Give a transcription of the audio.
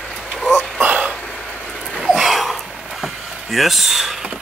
Yes.